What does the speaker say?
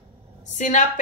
Sina.